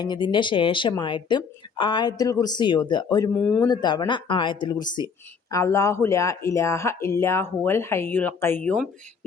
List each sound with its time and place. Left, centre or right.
0.0 s speech: centre
3.3 s speech: centre
3.7 s speech: centre